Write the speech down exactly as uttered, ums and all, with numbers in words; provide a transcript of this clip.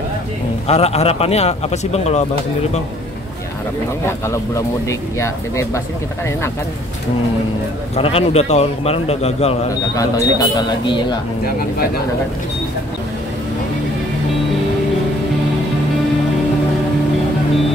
Hmm. Harapannya apa sih Bang kalau Abang sendiri Bang? Ya harapannya ya kalau bulan mudik ya dibebasin kita kan enak kan. Hmm. Karena kan udah tahun kemarin udah gagal kan. Gagal, tahun ini gagal lagi ya nggak? Hmm. Jangan banyak kan.